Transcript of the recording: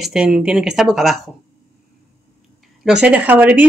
Tienen que estar boca abajo. Los he dejado hervir.